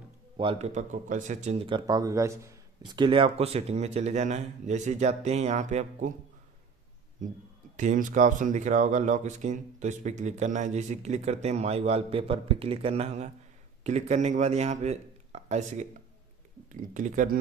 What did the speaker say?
Wallpaper को कैसे change कर पाओगे गाइस। इसके लिए आपको सेटिंग में चले जाना है। जैसे ही जाते हैं यहाँ पे आपको थीम्स का ऑप्शन दिख रहा होगा लॉक स्क्रीन, तो इस पर क्लिक करना है। जैसे क्लिक करते हैं माई वॉलपेपर पे क्लिक करना होगा। क्लिक करने के बाद यहाँ पे ऐसे क्लिक करने।